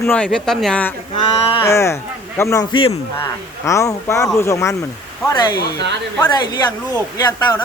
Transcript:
น้อยเพชรตัญญา ค่ะ เออกับน้องฟิล์มเอาป้าดผู้ส่งมันมัน พ่อได้เลี้ยงลูกเลี้ยงเต้า.